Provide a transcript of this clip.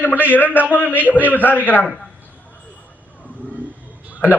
இரண்டு அமர்வு நீதிபதி விசாரிக்கிறாங்க. அந்த.